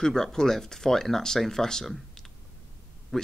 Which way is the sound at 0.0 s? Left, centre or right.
Centre.